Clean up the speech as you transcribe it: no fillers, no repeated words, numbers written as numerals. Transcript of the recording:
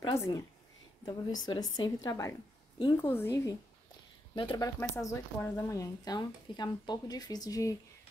Prozinha. Então, professoras sempre trabalham. Inclusive, meu trabalho começa às 8 horas da manhã, então fica um pouco difícil de